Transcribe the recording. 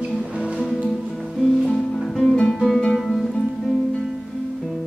(no speech)